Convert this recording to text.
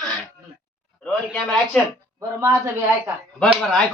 Roll camera action. बरं, माझं बी ऐका. बरं बरं, ऐक.